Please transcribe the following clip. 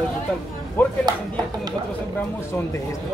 Frutal, porque las sandías que nosotros sembramos son de este.